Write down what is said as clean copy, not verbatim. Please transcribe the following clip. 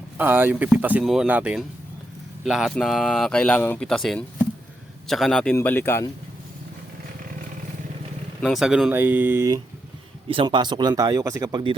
Yung pipitasin muna natin lahat na kailangang pitasin, tsaka natin balikan nang sa ganun ay isang pasok lang tayo kasi kapag dito.